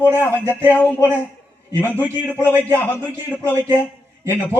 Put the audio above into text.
போட, அவன் சட்டையாவும் போட, இவன் தூக்கி இடுப்புல வைக்க, அவன் தூக்கி இடுப்புல வைக்க, என்ன.